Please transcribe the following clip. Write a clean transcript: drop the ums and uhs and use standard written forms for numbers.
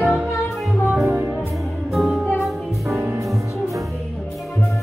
Every moment that begins to reveal.